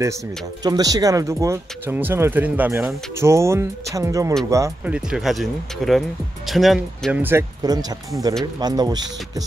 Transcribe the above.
냈습니다. 좀 더 시간을 두고 정성을 들인다면 좋은 창조물과 퀄리티를 가진 그런 천연 염색 그런 작품들을 만나보실 수 있겠습니다.